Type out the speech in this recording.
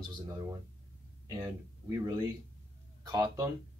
Was another one. And we really caught them.